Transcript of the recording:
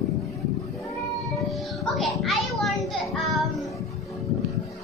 Okay, I want.